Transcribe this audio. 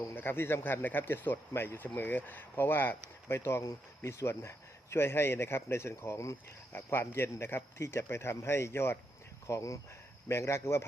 นะครับที่สำคัญนะครับจะสดใหม่อยู่เสมอ เพราะว่าใบตองมีส่วนช่วยให้นะครับในส่วนของความเย็นนะครับที่จะไปทำให้ยอดของแมงลักหรือว่า